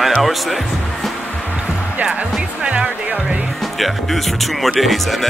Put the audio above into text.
9 hours today? Yeah, at least 9-hour day already. Yeah, do this for 2 more days and then.